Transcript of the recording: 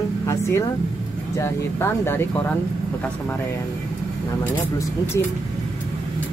Hasil jahitan dari koran bekas kemarin, namanya blus encim.